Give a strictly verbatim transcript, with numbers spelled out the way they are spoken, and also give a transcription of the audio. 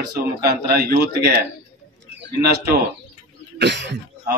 ಮುಖಾಂತರ ಯೂತ್ಗೆ ಇನ್ನಷ್ಟು.